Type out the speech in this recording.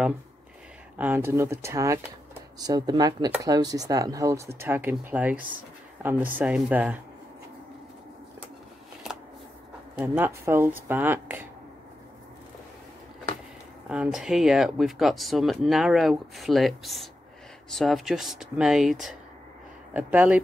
And another tag. So the magnet closes that and holds the tag in place, and the same there. Then that folds back, and here we've got some narrow flips. So I've just made a belly